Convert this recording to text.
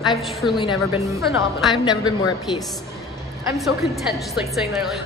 I've truly never been phenomenal. I've never been more at peace. I'm so content just sitting there like.